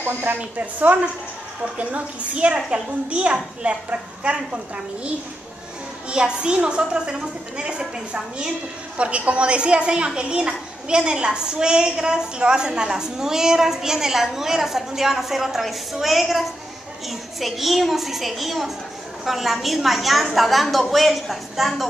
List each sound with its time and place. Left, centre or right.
0.0 s speech: right
0.6 s a woman's voice: right; by 21.8 s centre